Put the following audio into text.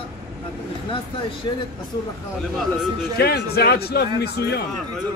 אתה נכנסת, יש שלט, אסור לך לשים שלט. כן, זה עד שלב מסוים.